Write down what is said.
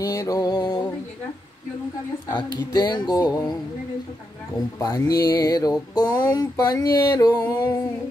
Aquí tengo, compañero, compañero.